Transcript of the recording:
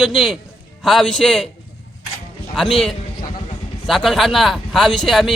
योजने हा विषय आम्ही साखरखाना हा विषय आम्ही.